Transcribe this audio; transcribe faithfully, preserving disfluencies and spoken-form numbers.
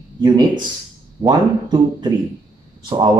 Units, one, two, three. So our